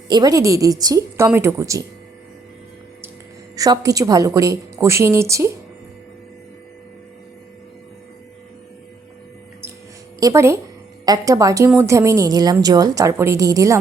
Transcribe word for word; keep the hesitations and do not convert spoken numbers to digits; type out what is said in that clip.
এবারে দিয়ে দিচ্ছি টমেটো কুচি। সব কিছু ভালো করে কষিয়ে নিচ্ছি। এবারে একটা বাটির মধ্যে আমি নিয়ে নিলাম জল, তারপরে দিয়ে দিলাম।